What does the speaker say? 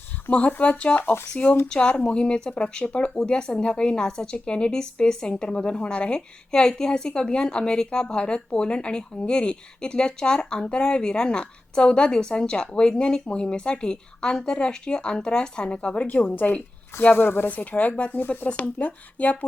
महत्वाच्या ऑक्सिओम 4 मोहिमेचं प्रक्षेपण उद्या संध्याकाळी नासाच्या केनेडी स्पेस सेंटरमधून होणार आहे. हे ऐतिहासिक अभियान अमेरिका, भारत, पोलंड आणि हंगेरी इथल्या चार अंतराळवीरांना 14 दिवसांच्या वैज्ञानिक मोहिमेसाठी आंतरराष्ट्रीय अंतराळ स्थानकावर घेऊन जाईल. याबरोबरच हे ठळक बातमीपत्र संपलं. या.